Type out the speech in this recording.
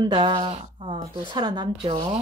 다 또 살아남죠.